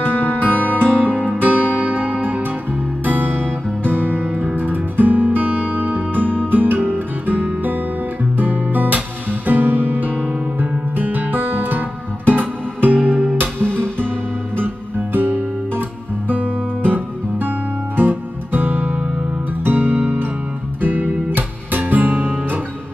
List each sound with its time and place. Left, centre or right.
0.0 s music: left
0.5 s music: right
3.1 s music: right
4.6 s music: right
8.4 s guitar: right
9.5 s music: right
15.1 s music: right
21.4 s guitar: right